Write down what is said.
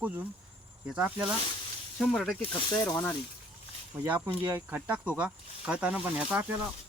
कुजून याचा आपल्याला 100% खत तयार होणार आहे. म्हणजे आपण जे खत टाकतो का खतानं, पण ह्याचा आपल्याला.